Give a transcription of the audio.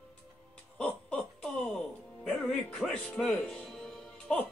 Ho, ho, ho! Merry Christmas! Ho!